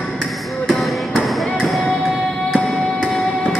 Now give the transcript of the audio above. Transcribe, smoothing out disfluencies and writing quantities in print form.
Su loriga.